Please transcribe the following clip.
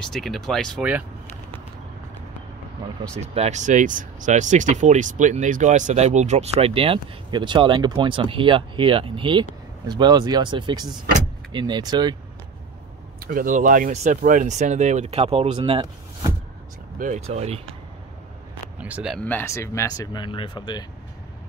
Stick into place for you. Right across these back seats. So 60-40 split in these guys, so they will drop straight down. You got the child anchor points on here, here, and here, as well as the ISOFIXes in there too. We've got the little argument separated in the center there with the cup holders and that. So very tidy. Like I said, that massive, massive moonroof up there.